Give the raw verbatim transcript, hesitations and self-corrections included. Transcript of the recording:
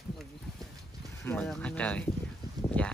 Mừng quá trời. Dạ.